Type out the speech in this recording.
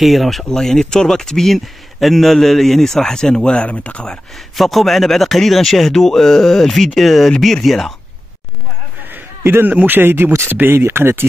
خيره ما شاء الله، يعني التربة كتبين ان يعني صراحة واعرة، منطقة واعرة. فبقوا معنا بعد قليل غنشاهدوا البير ديالها. إذا مشاهدي متتبعي قناة.